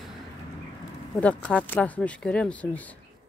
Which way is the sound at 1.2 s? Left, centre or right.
Centre.